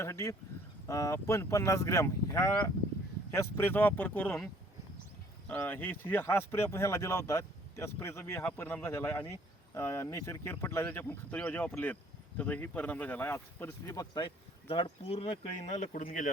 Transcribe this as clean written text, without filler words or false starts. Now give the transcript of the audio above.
साठी पण 50 ग्रॅम ह्या ह्या स्प्रेचा वापर करून हा स्प्रे आपण ह्याला दिला होता, त्या स्प्रेचा बी हा परिणाम झालेला आहे आणि नेचर केअर फर्टिलायझरचे आपण खतं जे वापरले आहेत त्याचाही परिणाम झालेला आहे. आज परिस्थिती बघताय, झाड पूर्ण कळीनं लकडून गेले.